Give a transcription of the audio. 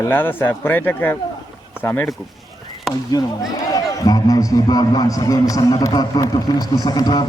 അല്ലാതെ separate ഒക്കെ സമയമെടുക്കും. That nicely bowled once again. It's another dot ball to finish the second over.